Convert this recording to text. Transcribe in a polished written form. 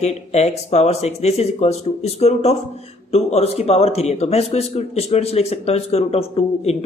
X power 6 this is equals to square root of 2 और उसकी power 3 है। तो मैं इसको स्टूडेंट्स लिख सकता हूँ square root of 2 into